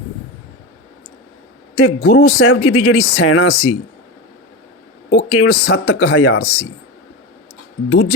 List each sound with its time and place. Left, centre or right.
1.7 s speech: left
5.1 s speech: left
7.9 s speech: left